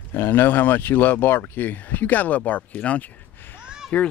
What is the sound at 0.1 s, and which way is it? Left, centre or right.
Speech, left.